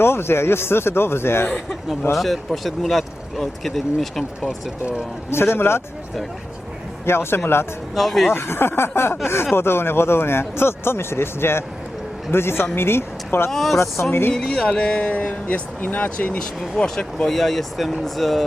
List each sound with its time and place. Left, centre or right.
0.0 s speech: left
2.1 s speech: centre
5.3 s speech: left
7.0 s speech: left
7.9 s speech: centre
8.3 s speech: left
13.5 s speech: centre
14.1 s speech: left
14.3 s speech: centre
16.7 s speech: centre